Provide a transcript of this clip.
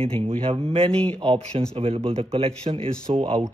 We have many options available. The collection is so